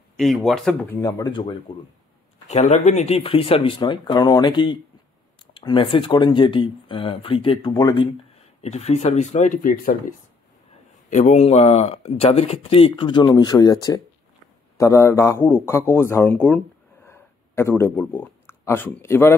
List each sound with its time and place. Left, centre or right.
0.2 s a man's voice: centre